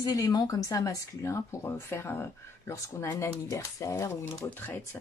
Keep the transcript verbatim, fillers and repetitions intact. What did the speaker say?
Éléments comme ça masculins pour faire lorsqu'on a un anniversaire ou une retraite.